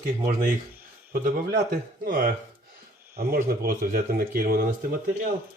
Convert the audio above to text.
Можна їх подобавляти, ну а можна просто взяти на кельму, нанести матеріал.